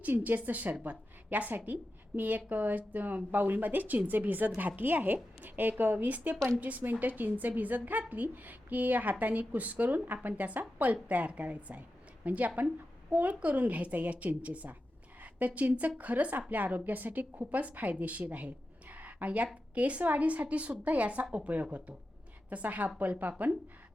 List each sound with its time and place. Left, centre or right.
0.0 s a woman's voice: right
6.3 s speech: centre
6.6 s a woman's voice: right